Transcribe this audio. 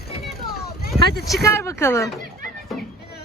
Hadi çıkar bakalım.